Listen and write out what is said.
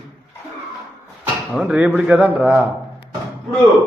అవును, రేపుడు కదంట్రా. ఇప్పుడు.